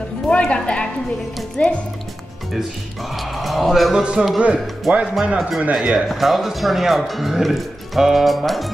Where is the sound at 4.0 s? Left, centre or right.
Centre.